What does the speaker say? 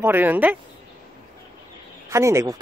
버리는데 한인 애국.